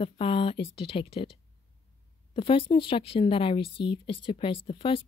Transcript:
The file is detected. The first instruction that I receive is to press the first